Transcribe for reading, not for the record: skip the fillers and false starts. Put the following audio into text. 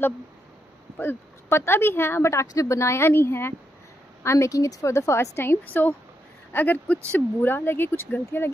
मतलब पता भी है बट एक्चुअली बनाया नहीं है। I am making it for the first time, so अगर कुछ बुरा लगे, कुछ गलतियाँ लगे।